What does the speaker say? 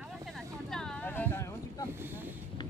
진짜.